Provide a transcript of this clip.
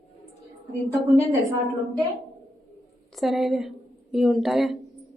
అది ఇంత పుణ్యం తెలుసా అట్లుంటే. సరేలే, ఇవి ఉంటాలే.